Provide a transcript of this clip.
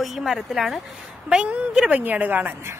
ഈ മരത്തിലാണ്. ഭയങ്കര ഭംഗിയാണ് കാണാൻ.